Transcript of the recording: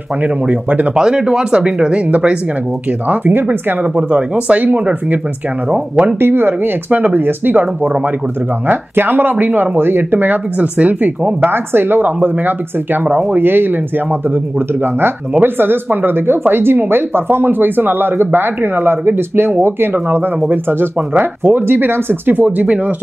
பண்ணிட முடியும். பட் இந்த 18 வாட்ஸ் அப்படின்றது இந்த பிரைஸுக்கு எனக்கு ஓகே தான். ஃபிங்கர் பிரிண்ட் ஸ்கேனரை பொறுத்த வரைக்கும் side mounted finger print ஸ்கேனரும் 1 TB வரைக்கும் எக்ஸ்பேண்டபிள் SD கார்டும் போடுற மாதிரி கொடுத்துருக்காங்க. கேமரா அப்படின்னு வரும்போது 8 மெகா பிக்சல் செல்ஃபிக்கும் பேக் சைடில் ஒரு 50 மெகா பிக்சல் கேமராவும் ஒரு ஏஐ லென்ஸ் ஏமாத்துறதுக்கும் கொடுத்துருக்காங்க. இந்த மொபைல் சஜஸ்ட் பண்றதுக்கு 5G mobile performance வைஸும் நல்லா இருக்கு, பேட்டரி நல்லா இருக்கு, டிஸ்பிளேயும் ஓகேன்றனால தான் இந்த மொபைல் சஜஸ்ட் பண்றேன். 4 GB RAM 64 GB.